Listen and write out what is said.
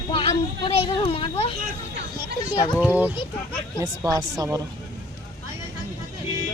বাম করে এইভাবে মারবো। সাগর মিস পাস আবারও।